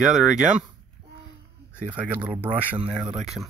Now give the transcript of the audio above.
Together again. See if I get a little brush in there that I can.